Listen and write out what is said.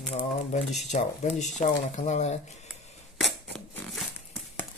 No, będzie się działo. Będzie się działo na kanale.